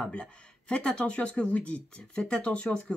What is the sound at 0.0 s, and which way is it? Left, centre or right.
Speech, centre.